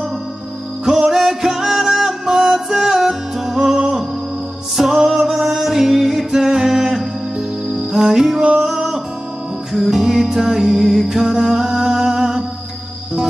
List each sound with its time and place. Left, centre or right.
0.8 s music: centre
8.4 s a sound: right
8.6 s music: centre